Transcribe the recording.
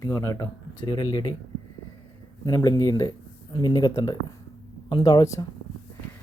എന്ന് പറഞ്ഞ കേട്ടോ. ചെറിയൊരു LED ഇങ്ങനെ ബ്ലിങ്ക് ചെയ്യുന്നുണ്ട്, മിന്നി കത്തുന്നുണ്ട്. ഒന്ന് താഴെ വെച്ചാൽ.